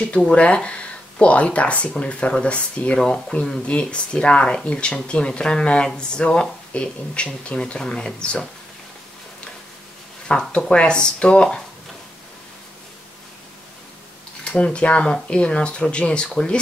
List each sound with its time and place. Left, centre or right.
0.3 s speech: left
10.2 s speech: centre
14.4 s speech: left